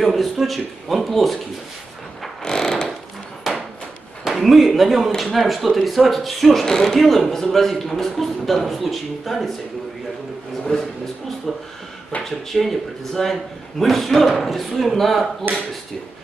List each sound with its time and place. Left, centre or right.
0.0 s speech: centre
2.4 s mechanisms: centre
3.4 s hammer: centre
4.2 s speech: centre
10.7 s speech: centre
15.5 s speech: right